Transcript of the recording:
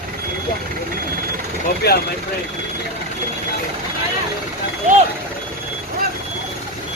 Kopya, my friend.